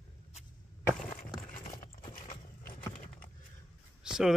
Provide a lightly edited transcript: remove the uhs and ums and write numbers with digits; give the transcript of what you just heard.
So